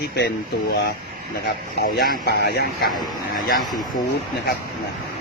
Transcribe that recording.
ที่เป็นตัวนะครับเตาย่างปลาย่างไก่นะฮะย่างซีฟู้ดนะครับนะ